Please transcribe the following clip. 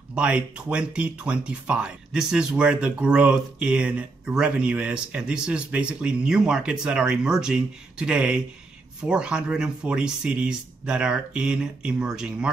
by 2025. This is where the growth in revenue is, and this is basically new markets that are emerging today, 440 cities that are in emerging markets.